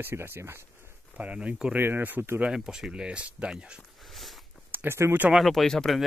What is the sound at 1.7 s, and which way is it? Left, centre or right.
Speech, right.